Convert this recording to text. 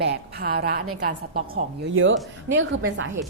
บกภาระในการสต็อกของเยอะๆ นี่ก็คือเป็นสาเหตุ